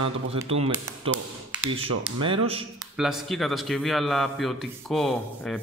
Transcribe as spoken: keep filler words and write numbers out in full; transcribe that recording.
Τοποθετούμε το πίσω μέρος. Πλαστική κατασκευή, αλλά ποιοτικό.